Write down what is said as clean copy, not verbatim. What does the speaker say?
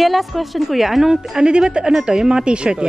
Last question, kuya. Ano di ba ano to? Yung mga t-shirt. Ito.